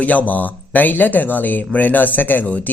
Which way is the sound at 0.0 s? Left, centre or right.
Left.